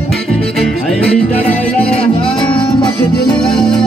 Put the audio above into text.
A invitar a bailar a las damas que tienen ganas de